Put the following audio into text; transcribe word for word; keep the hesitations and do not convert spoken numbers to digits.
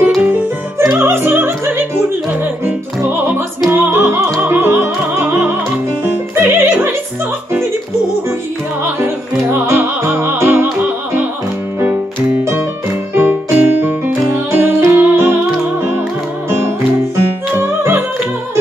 Vreau să te culeg într-o basma, firai să fii pururea vrea. La la la, la la la.